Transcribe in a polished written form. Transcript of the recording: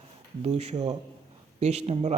223 নম্বর।